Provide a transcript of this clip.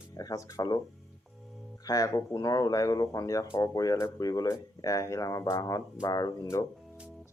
এসাঁজ খালোঁ। খাই আকৌ পুনৰ ওলাই গ'লোঁ সন্ধিয়া সপৰিয়ালে ফুৰিবলৈ। এয়া আহিল আমাৰ বাহঁত, বা আৰু ভিনদেউ।